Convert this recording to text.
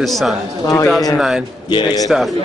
Son, 2009, big stuff.